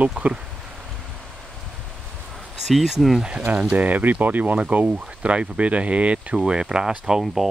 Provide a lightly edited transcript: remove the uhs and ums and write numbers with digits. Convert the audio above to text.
Looker season, and everybody wanna go drive a bit ahead to Brasstown.